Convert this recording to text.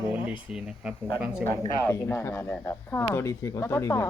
โวลต์ DC นะครับหูฟังเสียบปกตินะครับ เนี่ยครับ ค่ะ Auto Detect Auto Reverse.